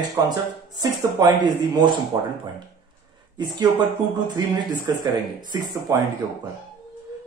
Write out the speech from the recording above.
Next concept, sixth point is the most important point. इसके ऊपर 2 to 3 minute discuss करेंगे sixth point के ऊपर।